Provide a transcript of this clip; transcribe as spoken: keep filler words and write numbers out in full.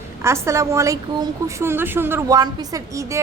আসসালামু আলাইকুম। খুব সুন্দর সুন্দর ওয়ান পিসের ঈদের।